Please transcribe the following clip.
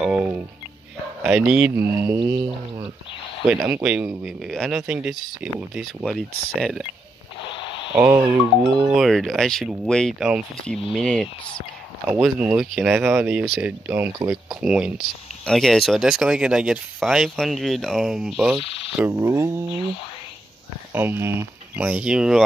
Oh, I need more. Wait, wait. I don't think this is what it said. Oh, reward. I should wait 50 minutes. I wasn't looking. I thought you said collect coins. Okay, so I just collected. I get 500 Buckaroo. My hero.